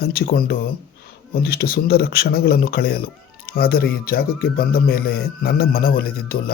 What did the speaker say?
ಹಂಚಿಕೊಂಡು ಒಂದಿಷ್ಟು ಸುಂದರ ಕ್ಷಣಗಳನ್ನು ಕಳೆಯಲು. ಆದರೆ ಈ ಜಾಗಕ್ಕೆ ಬಂದ ಮೇಲೆ ನನ್ನ ಮನವೊಲಿದಿದ್ದು.